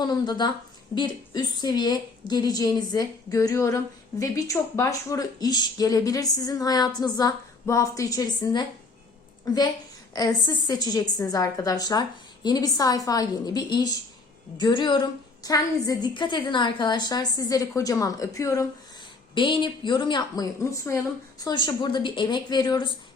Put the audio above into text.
Konumda da bir üst seviye geleceğinizi görüyorum ve birçok başvuru iş gelebilir sizin hayatınıza bu hafta içerisinde ve siz seçeceksiniz arkadaşlar. Yeni bir sayfa, yeni bir iş görüyorum. Kendinize dikkat edin arkadaşlar. Sizleri kocaman öpüyorum. Beğenip yorum yapmayı unutmayalım. Sonuçta burada bir emek veriyoruz.